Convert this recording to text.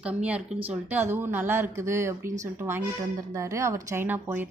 கம்மியாக இருக்குதுன்னு சொல்லிட்டு அதுவும் நல்லா இருக்குது அப்படின்னு சொல்லிட்டு வாங்கிட்டு வந்திருந்தாரு. அவர் சைனா.